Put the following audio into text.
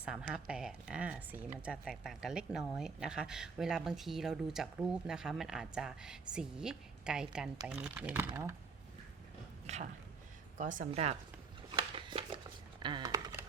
358สีมันจะแตกต่างกันเล็กน้อยนะคะ เวลาบางทีเราดูจากรูปนะคะ มันอาจจะสีไกลกันไปนิดนึงเนาะ ค่ะ ก็สำหรับ